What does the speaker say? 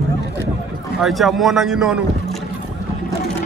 Ay ca moo na ngi noonu.